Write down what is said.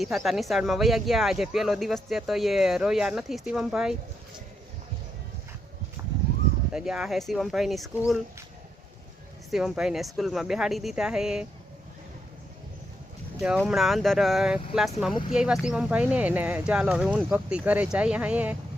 થતા નિશાળમાં વયા ગયા. આજે પહેલો દિવસ છે તો એ રોયા નથી શિવમભાઈ. તો જ્યાં હે શિવમભાઈની સ્કૂલ, શિવમભાઈને સ્કૂલમાં બેહાડી દીધા હે. જો હમણાં અંદર ક્લાસમાં મૂકી આવ્યા શિવમભાઈને ને ચાલો હવે હું ભક્તિ ઘરે જઈએ. અહીંયા.